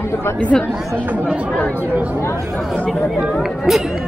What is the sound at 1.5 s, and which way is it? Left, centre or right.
Speech, left.